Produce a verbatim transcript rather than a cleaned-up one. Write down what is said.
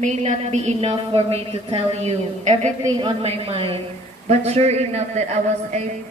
May not be enough for me to tell you everything on my mind, but sure enough that I was able.